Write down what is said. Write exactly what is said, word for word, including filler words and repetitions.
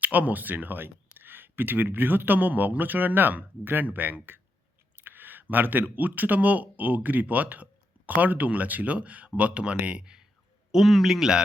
অমসৃণ হয়। পৃথিবীর বৃহত্তম মগ্নচড়ার নাম গ্র্যান্ড ব্যাংক। ভারতের উচ্চতম ও গিরিপথ খরদুংলা ছিল, বর্তমানে উমলিংলা।